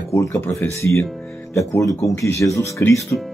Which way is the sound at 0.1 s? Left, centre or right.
Left.